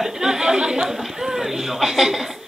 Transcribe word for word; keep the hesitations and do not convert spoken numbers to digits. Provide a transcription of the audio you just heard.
Not I don't even know how to say that.